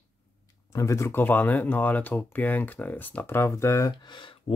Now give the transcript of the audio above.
Wydrukowany, no ale to piękne jest, naprawdę.